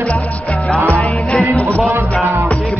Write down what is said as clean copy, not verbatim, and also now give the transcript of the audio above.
King of